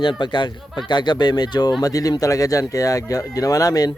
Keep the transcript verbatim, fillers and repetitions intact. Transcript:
Yan, pagka, pagkagabi medyo madilim talaga dyan, kaya ginawa namin.